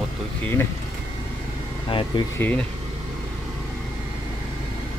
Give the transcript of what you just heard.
Một túi khí này, hai túi khí này.